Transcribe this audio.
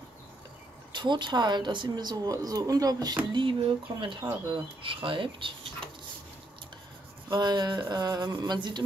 Total, dass ihr mir so unglaublich liebe Kommentare schreibt. Weil man sieht